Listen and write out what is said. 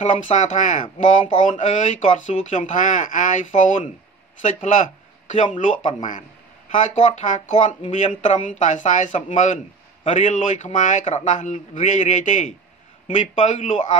ខ្លឹមសារថាបងប្អូនអើយគាត់សួរខ្ញុំថា iPhone 6 Plus ខ្ញុំលក់ប៉ុន្មានហើយគាត់ថាគាត់មានត្រឹមតែ40ម៉ឺនរៀលលុយខ្មែរក្រដាសរាយរាយទេមីពៅលក់។